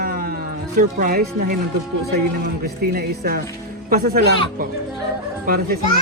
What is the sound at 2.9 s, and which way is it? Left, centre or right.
Speech, right.